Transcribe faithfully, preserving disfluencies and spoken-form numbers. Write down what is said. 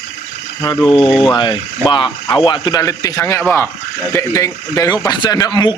Aduh, ai. Ba, awak tu dah letih sangat ba. Teng, teng, tengok pasal nak muka.